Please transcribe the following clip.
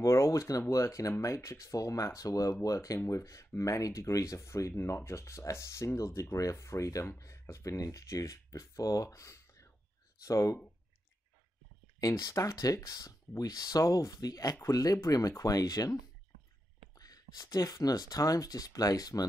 We're always going to work in a matrix format, so we're working with many degrees of freedom, not just a single degree of freedom has been introduced before. So in statics, we solve the equilibrium equation, stiffness times displacement.